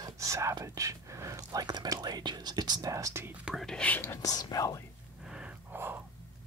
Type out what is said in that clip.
Savage. Like the Middle Ages, it's nasty, brutish, and smelly.